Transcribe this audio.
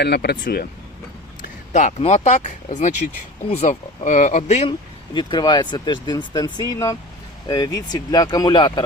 Працює. Так, ну а так, значить, кузов один, відкривається теж дистанційно. Відсік для акумулятора.